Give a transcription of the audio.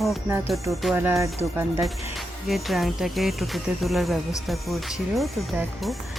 হোক না, তো টোটোওয়ালার দোকানদার ট্রাঙ্কটাকে টোটোতে তোলার ব্যবস্থা করছিল। তো দেখো।